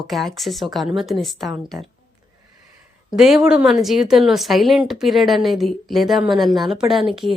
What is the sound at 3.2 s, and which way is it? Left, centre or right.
Speech, centre.